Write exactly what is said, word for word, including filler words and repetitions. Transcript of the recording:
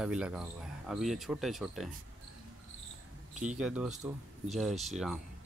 भी लगा हुआ है। अभी ये छोटे छोटे हैं। ठीक है दोस्तों, जय श्री राम।